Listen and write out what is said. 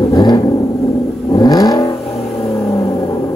(no speech)